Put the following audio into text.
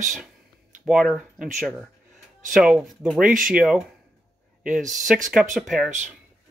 Water and sugar. So the ratio is 6 cups of pears.